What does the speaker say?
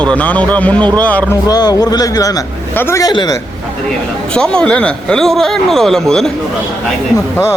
400 ரூபா, 300 ரூபா, 600 ரூபா ஒரு விலை விற்கிறான். என்ன கத்திரிக்காய் இல்லைண்ணே? சோம விலை என்ன? 700 ரூபா, 800 ரூபா விலை போகுது என்ன? ஆ.